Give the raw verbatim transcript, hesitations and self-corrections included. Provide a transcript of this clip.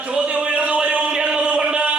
ചോദ്യം ഉയർന്നു വരും എന്നതുകൊണ്ട്.